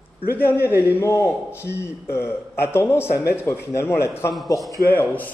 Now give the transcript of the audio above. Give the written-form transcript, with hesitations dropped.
Le dernier élément qui a tendance à mettre finalement la trame portuaire au